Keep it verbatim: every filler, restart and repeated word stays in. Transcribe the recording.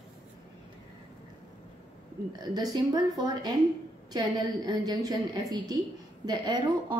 The symbol for N channel uh, junction F E T, the arrow